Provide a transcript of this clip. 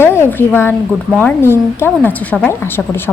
Hello everyone, good morning. কেমন আছো সবাই? আশা করি।